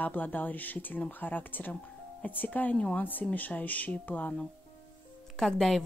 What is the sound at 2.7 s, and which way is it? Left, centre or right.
Speech, centre.